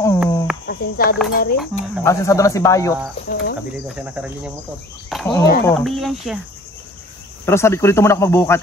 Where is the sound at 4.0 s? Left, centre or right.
Centre.